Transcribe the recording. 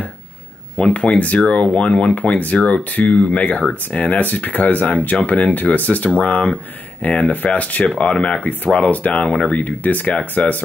1.01, 1.02 megahertz. And that's just because I'm jumping into a system ROM and the fast chip automatically throttles down whenever you do disk access.